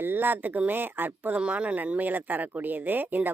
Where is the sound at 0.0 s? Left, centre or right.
Right.